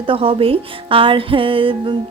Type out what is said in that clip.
তো হবেই। আর।